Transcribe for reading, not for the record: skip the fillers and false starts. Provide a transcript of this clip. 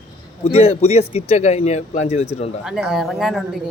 പുതിയ പുതിയ സ്കിറ്റൊക്കെ ഇനി പ്ലാൻ ചെയ്ത് വെച്ചിട്ടുണ്ടോ? അല്ല, ഇറങ്ങാനുണ്ട്.